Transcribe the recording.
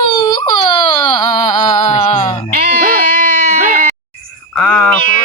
આ.